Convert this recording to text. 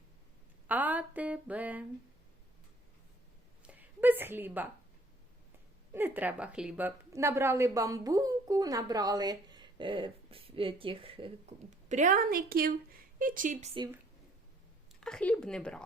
АТБ. Без хліба. Не треба хліба. Набрали бамбуку, набрали тих пряників і чіпсів. А хліб не брали.